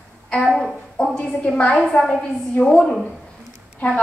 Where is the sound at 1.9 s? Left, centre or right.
Centre.